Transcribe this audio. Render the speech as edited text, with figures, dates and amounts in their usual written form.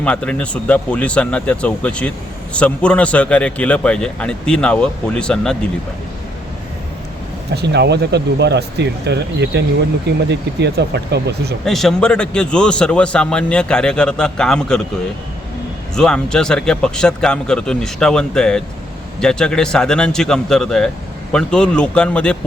म्हात्रेंनी सुद्धा पोलिसांना त्या चौकशीत संपूर्ण सहकार्य केलं पाहिजे आणि ती नावं पोलिसांना दिली पाहिजे. अशी नावं जर का दुबार असतील तर येत्या निवडणुकीमध्ये किती याचा फटका बसू शकतो? नाही, 100% जो सर्वसामान्य कार्यकर्ता काम करतोय, जो आमच्यासारख्या पक्षात काम करतो, निष्ठावंत आहेत, ज्याच्याकडे साधनांची कमतरता आहे, पण तो लोकांमध्ये.